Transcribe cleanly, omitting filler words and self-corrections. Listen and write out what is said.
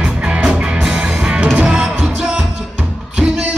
Doctor, doctor, give me.